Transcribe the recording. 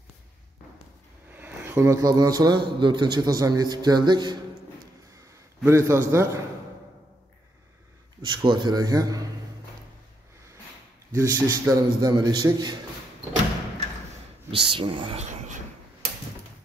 Hurmatli obunachilar, 4-etajga ham yetib keldik. Bir etajda 3 kvartira ekan. Girish eshiklarimiz demir eshik. Bismillahirrohmanirrohim.